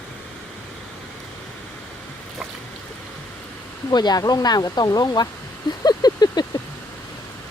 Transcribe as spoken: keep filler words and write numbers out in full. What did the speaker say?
บ่อยากลงน้ำก็ต้องลงวะ